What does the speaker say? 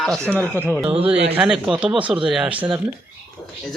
Personal কথা বলো। হুজুর, এখানে কত বছর ধরে আসছেন আপনি?